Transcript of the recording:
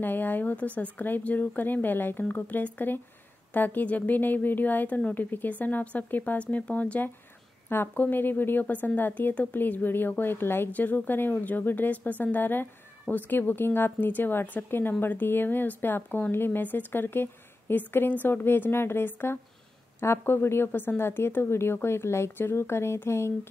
नए आए हो तो सब्सक्राइब ज़रूर करें, बेल आइकन को प्रेस करें ताकि जब भी नई वीडियो आए तो नोटिफिकेशन आप सबके पास में पहुंच जाए। आपको मेरी वीडियो पसंद आती है तो प्लीज़ वीडियो को एक लाइक ज़रूर करें और जो भी ड्रेस पसंद आ रहा है उसकी बुकिंग आप नीचे व्हाट्सएप के नंबर दिए हुए हैं उस पर आपको ओनली मैसेज करके स्क्रीनशॉट भेजना है ड्रेस का। आपको वीडियो पसंद आती है तो वीडियो को एक लाइक ज़रूर करें। Thank you.